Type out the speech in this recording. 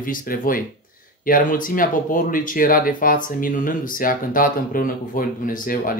Spre voi. Iar mulțimea poporului ce era de față, minunându-se, a cântat împreună cu voi lui Dumnezeu.